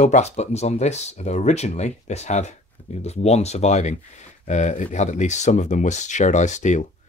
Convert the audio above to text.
Still brass buttons on this, although originally this had, there's one surviving. It had at least some of them was sherardized steel.